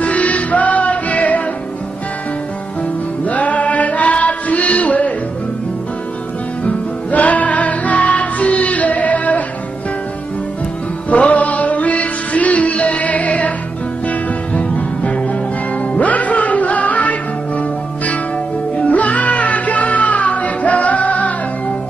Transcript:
To forgive, learn how to wait, learn how to live, before it's too late. Run from life, you like all you done.